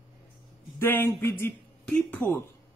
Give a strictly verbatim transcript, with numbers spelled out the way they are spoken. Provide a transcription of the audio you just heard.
Then be the people.